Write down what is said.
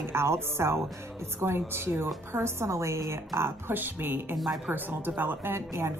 Else. So it's going to personally push me in my personal development and